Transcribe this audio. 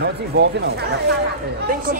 Não desenvolve, não. Tem como.